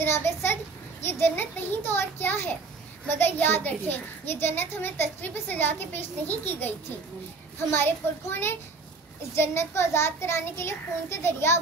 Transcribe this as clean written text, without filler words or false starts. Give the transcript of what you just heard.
जनाब सदर, ये जन्नत नहीं तो और क्या है? मगर याद रखें, ये जन्नत हमें तस्वीर पर सजा के पेश नहीं की गई थी। हमारे पुरखों ने इस जन्नत को आज़ाद कराने के लिए खून के दरिया।